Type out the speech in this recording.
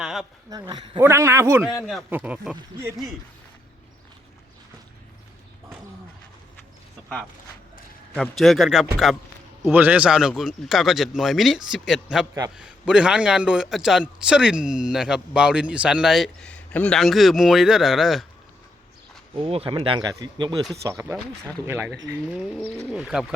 ครับ โอ้ดังหนาพุ่น แม่นครับ VIP สภาพ ครับเจอกันกับอุบลไสยซาวด์1997หน่วยมินิ11ครับ ครับ บริหารงานโดยอาจารย์ชรินทร์นะครับบาวรินอีสานไลให้มันดังคือมวยเด้อเด้อ โอ้ขันมันดังกะสิยกมือสุดศอกครับเอ้าสาธุให้ไรเลย ครับ.